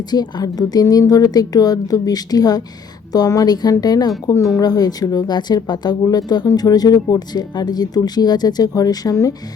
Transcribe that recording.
আর 2-3 দিন ধরে তো একটু আধটু বৃষ্টি হয়, তো আমার এখানটায় না খুব নোংরা হয়েছিল, গাছের পাতাগুলো তো এখন ঝরে ঝরে পড়ছে। আর যে তুলসী গাছ আছে ঘরের সামনে,